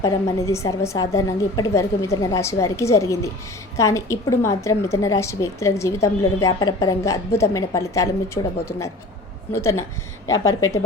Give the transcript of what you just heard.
అనేది సర్వసాధారణంగా ఇప్పటి వరకు మిథున రాశి వారికి జరిగింది. కానీ ఇప్పుడు మాత్రం మిథున రాశి వ్యక్తుల జీవితంలోని వ్యాపారపరంగా అద్భుతమైన ఫలితాలు మీరు చూడబోతున్నారు. నూతన వ్యాపార పెట్టుబడి.